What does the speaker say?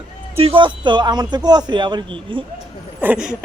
তুই কস তো, আমার তো কসে আবার কি।